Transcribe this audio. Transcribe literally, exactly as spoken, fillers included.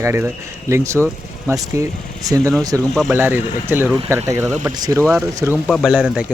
ಗಾಡಿ ಇದು. ಲಿಂಗಸೂರು, ಮಸ್ಕಿ, ಸಿಂಧನೂರು, ಸಿರುಗುಪ್ಪ, ಬಳ್ಳಾರಿ. ಇದು actually root ಕರೆಕ್ಟಾಗಿರೋದು. But Sirwar, Siruguppa, Ballari ಅಂತ ಹಾಕಿದ್ರು.